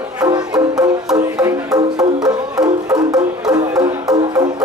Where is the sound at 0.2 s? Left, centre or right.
Centre.